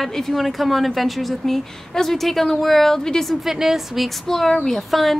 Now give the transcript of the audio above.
If you want to come on adventures with me as we take on the world, we do some fitness, we explore, we have fun.